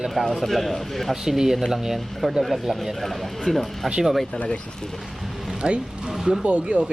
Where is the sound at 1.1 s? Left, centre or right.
Centre.